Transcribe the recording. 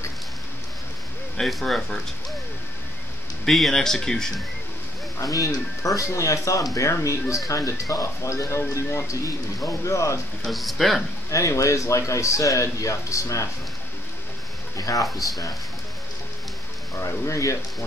A for effort. B in execution. I mean, personally, I thought bear meat was kind of tough. Why the hell would he want to eat me? Oh, God. Because it's bear meat. Anyways, like I said, you have to smash them. You have to smash them. Alright, we're going to get one.